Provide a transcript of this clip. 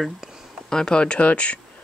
iPod Touch.